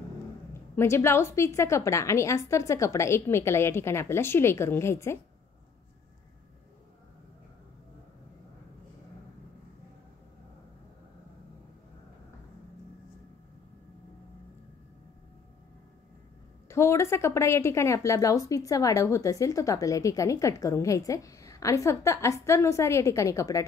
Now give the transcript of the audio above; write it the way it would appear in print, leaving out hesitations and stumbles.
म्हणजे ब्लाऊज पीसचा कपडा आणि अस्तरचा कपडा एकमेकाला या ठिकाणी आपल्याला शिलाई करून घ्यायचा आहे. थोडासा कपडा या ठिकाणी आपला ब्लाऊज पीसचा वाढव होत असेल तर तो आपल्याला या ठिकाणी कट करून घ्यायचा आहे आणि फक्त अस्तरनुसार या ठिकाणी कपडा.